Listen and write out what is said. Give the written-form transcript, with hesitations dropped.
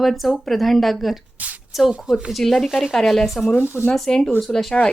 चौक, प्रधान डाकघर चौक होत जिल्हाधिकारी कार्यालयासमोरून पुन्हा सेंट उर्सुला शाळा.